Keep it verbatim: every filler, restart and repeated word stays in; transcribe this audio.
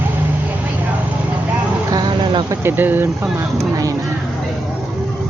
นะคะแล้วเราก็จะเดินเข้ามาข้างในนะคะ